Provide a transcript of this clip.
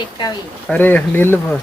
అరే నీళ్ళు.